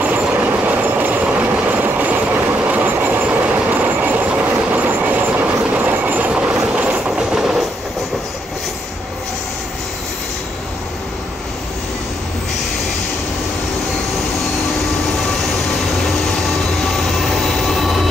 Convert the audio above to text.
(no speech)